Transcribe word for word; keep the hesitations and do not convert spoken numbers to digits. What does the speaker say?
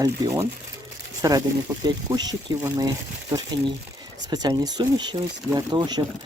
Альбіон. Всередині по п'ять кущиків, вони в торфяній спеціальній суміші, ось для того, щоб.